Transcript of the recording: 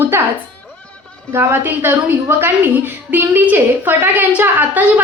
होताच गावातील तरुण युवकांनी दिंडीचे फटाक्यांच्या आतषबाजी.